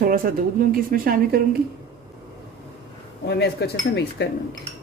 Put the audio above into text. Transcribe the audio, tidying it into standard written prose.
थोड़ा सा दूध लूँगी, इसमें शामिल करूँगी और मैं इसको अच्छे से मिक्स कर लूँगी।